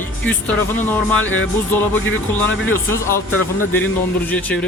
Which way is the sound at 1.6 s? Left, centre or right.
Centre.